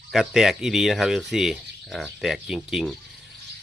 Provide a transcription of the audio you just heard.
กระแตกอีดีนะครับ FC แตกจริงๆ